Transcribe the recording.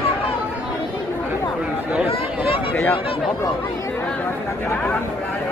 Que ja, no, però...